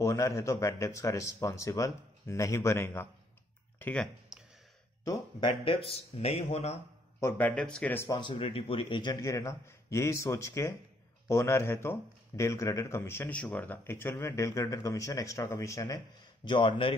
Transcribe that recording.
Owner है तो bad debts का रिस्पॉन्सिबल नहीं बनेगा। ठीक है, तो बैड डेब्ट्स नहीं होना और बैड डेब्ट्स की रिस्पॉन्सिबिलिटी पूरी एजेंट की रहना, यही सोच के ओनर है तो del credit commission issue करता। एक्चुअल में del credit commission extra commission है जो ऑर्डिनरी।